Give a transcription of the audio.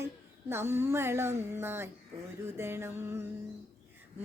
നമ്മളൊന്നായി പൊരുതണം.